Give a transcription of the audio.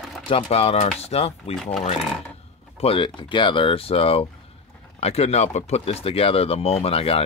Dump out our stuff. We've already put it together, so I couldn't help but put this together the moment I got